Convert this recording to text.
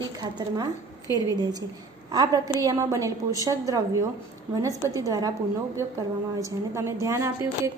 ખાતરમાં ફેરવી દે છે. આ પ્રક્રિયામાં બનેલ પોષક દ્રવ્યો વનસ્પતિ દ્વારા પુનઃ ઉપયોગ કરવામાં આવે છે. અને તમે ધ્યાન આપ્યું કે